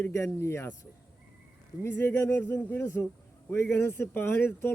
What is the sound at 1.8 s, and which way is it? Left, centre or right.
Speech, left.